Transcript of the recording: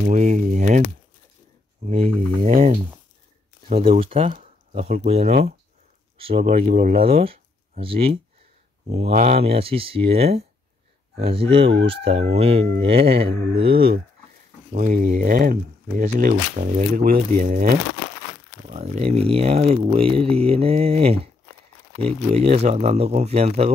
Muy bien. Muy bien. ¿Eso no te gusta? Bajo el cuello, ¿no? Solo por aquí por los lados. Así. Ah, mira, así sí, ¿eh? Así te gusta. Muy bien, Blue. Muy bien. Mira si le gusta. Mira qué cuello tiene, ¿eh? Madre mía, qué cuello tiene. Qué cuello, se va dando confianza.